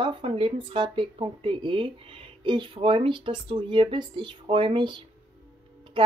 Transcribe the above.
Von lebensratweg.de. Ich freue mich, dass du hier bist. Ich freue mich.